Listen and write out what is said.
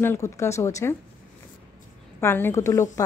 खुद का सोच है, पालने को तो लोग।